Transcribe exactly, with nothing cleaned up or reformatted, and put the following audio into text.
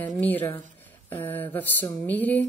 Мира во всем мире.